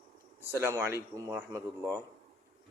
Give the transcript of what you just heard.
আসসালামু আলাইকুম রহমতুল্লাহ।